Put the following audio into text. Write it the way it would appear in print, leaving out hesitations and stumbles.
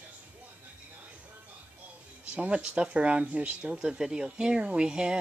So much stuff around here still to video. Here we have.